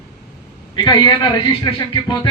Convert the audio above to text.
ఇక ఏనా రిజిస్ట్రేషన్కి పోతే.